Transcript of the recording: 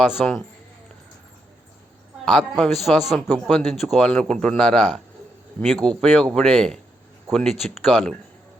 ఆత్మవిశ్వాసం పెంపొందించుకోవాలనుకుంటున్నారా? మీకు ఉపయోగపడే కొన్ని చిట్కాలు.